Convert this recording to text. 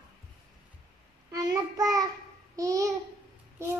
അന്നപ്പ ഈ.